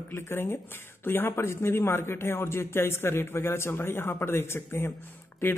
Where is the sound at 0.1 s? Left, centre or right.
Left.